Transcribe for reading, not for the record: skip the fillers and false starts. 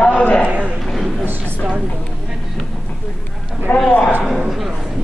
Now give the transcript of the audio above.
Okay. Because she started over. 4.